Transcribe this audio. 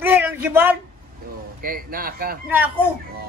Ang simbahan. Oh, kay naa ka. Na ako. Oh.